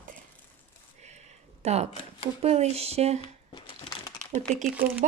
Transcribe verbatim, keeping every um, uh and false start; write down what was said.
Так, купили ще отакі ковбаски.